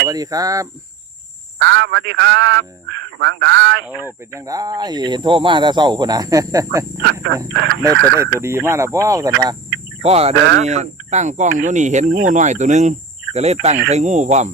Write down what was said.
สวัสดีครับ ครับสวัสดีครับ บางได้ โอ้เป็นยังไงเห็นโทรมาแต่เช้าพุ่นนะ ได้ไปได้ตัวดีมาแล้วบ่สันว่าพ่อเดี๋ยวนี้ตั้งกล้องอยู่นี่เห็นงูน้อยตัวหนึงก็เลยตั้งใส่งูพร้อม